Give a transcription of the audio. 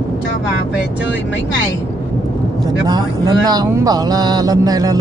Cho vào về chơi mấy ngày. Lần nào cũng bảo là lần này là.